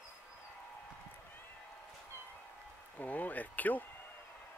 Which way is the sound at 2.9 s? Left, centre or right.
Left.